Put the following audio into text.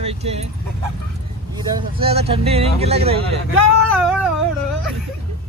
बैठे हैं। इधर सबसे ज्यादा ठंडी इन्हीं की लग रही है।